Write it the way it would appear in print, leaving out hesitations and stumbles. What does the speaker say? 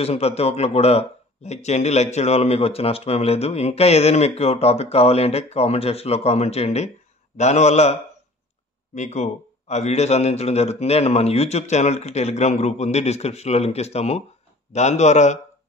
చూసిన ప్రతి ఒక్కరు కూడా లైక్ చేయండి. లైక్ చేయడం వల్ల మీకు వచ్చే నష్టం ఏం లేదు. ఇంకా ఏదైనా మీకు టాపిక్ కావాలి అంటే కామెంట్ సెక్షన్లో కామెంట్ చేయండి. దానివల్ల మీకు ఆ వీడియోస్ అందించడం జరుగుతుంది. అండ్ మన యూట్యూబ్ ఛానల్కి టెలిగ్రామ్ గ్రూప్ ఉంది, డిస్క్రిప్షన్లో లింక్ ఇస్తాము. దాని ద్వారా